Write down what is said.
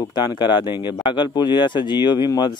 भुगतान करा देंगे। भागलपुर जिला से जियो भी मद।